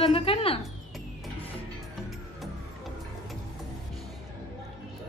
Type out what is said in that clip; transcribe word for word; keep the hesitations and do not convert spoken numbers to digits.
बंद कर ना.